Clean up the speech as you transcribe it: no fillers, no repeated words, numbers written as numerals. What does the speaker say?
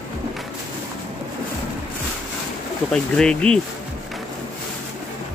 Ito kay Greggy.